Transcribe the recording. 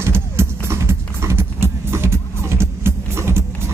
(no speech)